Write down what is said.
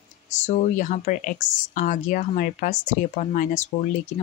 सो यहाँ पर x आ गया हमारे पास 3 अपॉन -4, लेकिन।